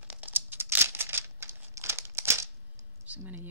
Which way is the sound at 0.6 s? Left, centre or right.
Right.